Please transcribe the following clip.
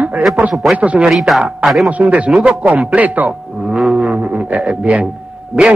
Por supuesto, señorita. Haremos un desnudo completo. Bien. Bien.